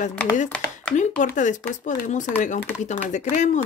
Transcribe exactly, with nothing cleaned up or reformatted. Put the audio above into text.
Las medidas, no importa, después podemos agregar un poquito más de crema.